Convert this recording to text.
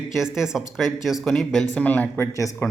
చేస్తే సబ్స్క్రైబ్ చేసుకొని బెల్ సింబల్ని యాక్టివేట్ చేసుకోండి.